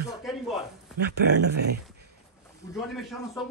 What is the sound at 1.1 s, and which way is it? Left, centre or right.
Speech, right.